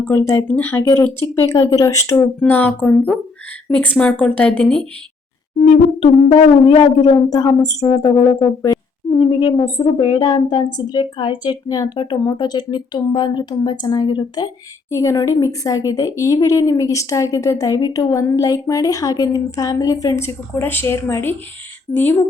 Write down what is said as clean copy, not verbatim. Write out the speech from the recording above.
ಮಾಡ್ಕೊಳ್ತಾ ಇದ್ದೀನಿ. ಹಾಗೆ ರುಚಿಗೆ ಬೇಕಾಗಿರೋಷ್ಟು ಉಪ್ಪನ್ನ ಹಾಕ್ಕೊಂಡು ಮಿಕ್ಸ್ ಮಾಡ್ಕೊಳ್ತಾ ಇದ್ದೀನಿ. ನೀವು ತುಂಬ ಹುಳಿಯಾಗಿರುವಂತಹ ಮೊಸರನ್ನ ತಗೊಳಕ್ಕೆ ಹೋಗಬೇಡಿ. ನಿಮಗೆ ಮೊಸರು ಬೇಡ ಅಂತ ಅನಿಸಿದ್ರೆ ಕಾಯಿ ಚಟ್ನಿ ಅಥವಾ ಟೊಮೊಟೊ ಚಟ್ನಿ ತುಂಬ ಅಂದರೆ ತುಂಬ ಚೆನ್ನಾಗಿರುತ್ತೆ. ಈಗ ನೋಡಿ, ಮಿಕ್ಸ್ ಆಗಿದೆ. ಈ ವಿಡಿಯೋ ನಿಮಗೆ ಇಷ್ಟ ಆಗಿದ್ದರೆ ದಯವಿಟ್ಟು ಒಂದು ಲೈಕ್ ಮಾಡಿ, ಹಾಗೆ ನಿಮ್ಮ ಫ್ಯಾಮಿಲಿ ಫ್ರೆಂಡ್ಸಿಗೂ ಕೂಡ ಶೇರ್ ಮಾಡಿ. ನೀವು.